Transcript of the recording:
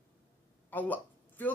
Field